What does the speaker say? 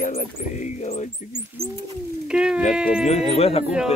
Ya la creí, ¡Qué Ya comió y se fue, sacó un